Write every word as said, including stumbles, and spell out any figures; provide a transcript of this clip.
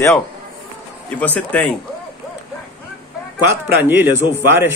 E você tem quatro planilhas ou várias.